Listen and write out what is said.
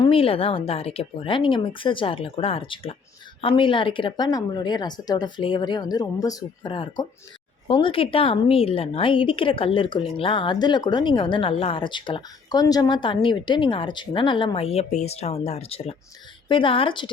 அம்மியில் தான் வந்து அரைக்க போகிறேன். நீங்கள் மிக்சர் ஜாரில் கூட அரைச்சிக்கலாம். அம்மியில் அரைக்கிறப்ப நம்மளுடைய ரசத்தோட ஃப்ளேவரே வந்து ரொம்ப சூப்பராக இருக்கும். உங்ககிட்ட அம்மி இல்லைன்னா இடிக்கிற கல் இருக்கும் இல்லைங்களா, அதில் கூட நீங்கள் வந்து நல்லா அரைச்சிக்கலாம். கொஞ்சமாக தண்ணி விட்டு நீங்கள் அரைச்சிங்கன்னா நல்லா மைய பேஸ்ட்டாக வந்து அரைச்சிடலாம். இப்போ இதை அரைச்சிட்டு.